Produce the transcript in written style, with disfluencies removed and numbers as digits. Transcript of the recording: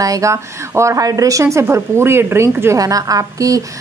बनाएगा और हाइड्रेशन से भरपूर ये ड्रिंक जो है ना आपकी।